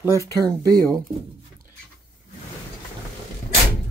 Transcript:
Left Turn Bill.